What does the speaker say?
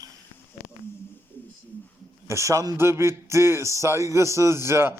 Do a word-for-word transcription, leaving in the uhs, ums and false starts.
Yaşandı bitti saygısızca.